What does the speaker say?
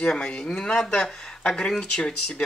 Друзья мои, не надо ограничивать себя.